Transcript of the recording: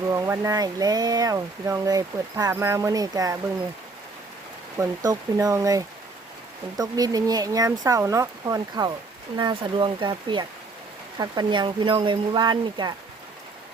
ดวงวันหน้าอีกแล้วพี่น้องเอ้ยเปิดผ้ามาเมื่อนี้กะเบิ่งนี่ ฝนตกพี่น้องเอ้ย ฝนตกดินอย่างเงี้ยยามเช้าเนาะพรเข่าหน้าสะดวงกะเปียก คักปัญญังพี่น้องเอ้ยหมู่บ้านนี่กะ